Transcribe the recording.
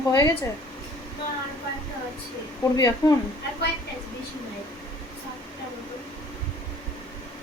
হয়ে গেছে? না, আর কয়েকটা আছে। করবি এখন? আর কয়েকটা আছে, বেশি নাই, 7টা মতো।